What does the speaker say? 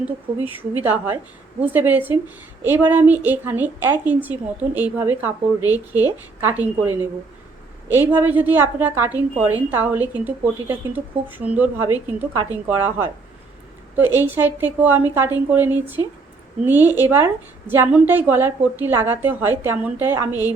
কিন্তু খুবই সুবিধা হয়, বুঝতে পেরেছেন? এবার আমি এখানে 1 ইঞ্চি মতন এইভাবে কাপড় রেখে কাটিং করে নেব। এইভাবে যদি আপনারা কাটিং করেন তাহলে কিন্তু পটিটা কিন্তু খুব সুন্দরভাবেই কিন্তু কাটিং করা হয়। তো এই সাইড থেকেও আমি কাটিং করে নিচ্ছি। নিয়ে এবার যেমনটাই গলার পট্টি লাগাতে হয় তেমনটাই আমি এই।